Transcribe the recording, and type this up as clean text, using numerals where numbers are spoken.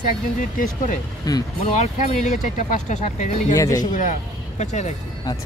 একজন যদি টেস্ট করে, মানে অল ফ্যামিলি লেগে 4টা 5টা 7টা এটা লিগে বেশি করে পেঁচায় রাখি। আচ্ছা।